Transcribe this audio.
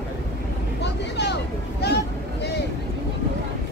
黃子豪，一、二。